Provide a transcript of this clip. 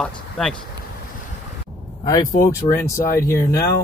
Thanks. All right, folks, we're inside here now.